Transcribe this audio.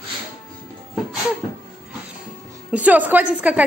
Все, хватит скакать.